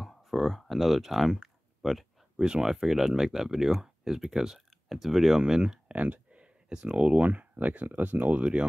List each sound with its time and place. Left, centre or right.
0.0 s speech: centre
2.3 s speech: right
2.6 s speech: centre
5.4 s speech: centre
5.9 s speech: right
7.2 s speech: right